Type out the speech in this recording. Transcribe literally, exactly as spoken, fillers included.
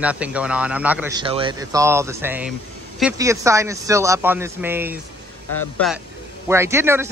Nothing going on. I'm not gonna show it. It's all the same. fiftieth sign is still up on this maze, uh, but where I did notice